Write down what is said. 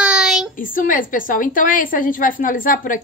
Isso mesmo, pessoal. Então é isso, a gente vai finalizar por aqui.